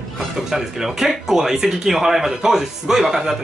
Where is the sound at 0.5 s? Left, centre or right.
Centre.